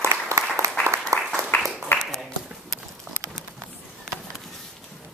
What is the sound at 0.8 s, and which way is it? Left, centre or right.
Applause, right.